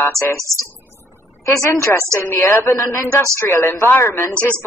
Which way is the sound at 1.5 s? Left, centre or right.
Left.